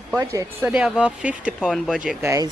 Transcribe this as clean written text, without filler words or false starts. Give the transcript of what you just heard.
Budget. So they have a £50 budget, guys.